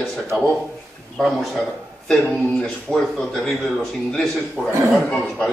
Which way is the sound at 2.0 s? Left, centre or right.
Centre.